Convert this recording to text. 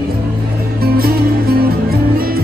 (no speech)